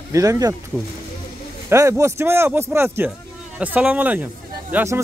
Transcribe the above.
Bedam kelibdi-ku. Ey, boss kim ya? Boss bratga. Assalomu alaykum. Yaxshimisiz?